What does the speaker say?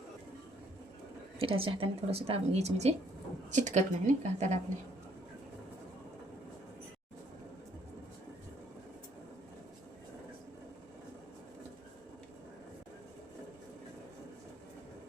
पिठाच्या हाताने थोडंसं दाबून घ्यायचं, म्हणजे चिटकत नाही, नाही का हाताला आपल्या.